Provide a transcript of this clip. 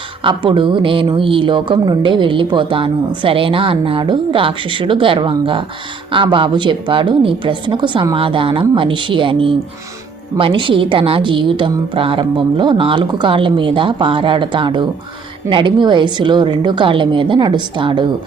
అప్పుడు నేను ఈ లోకం నుండే వెళ్ళిపోతాను, సరేనా అన్నాడు రాక్షసుడు గర్వంగా. ఆ బాబు చెప్పాడు, నీ ప్రశ్నకు సమాధానం మనిషి అని. మనిషి తన జీవితం ప్రారంభంలో నాలుగు కాళ్ళ మీద పారాడతాడు. నడిమి వయసులో రెండు కాళ్ళ మీద నడుస్తాడు.